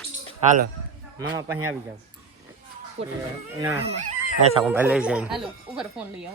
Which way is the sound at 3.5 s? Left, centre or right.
Centre.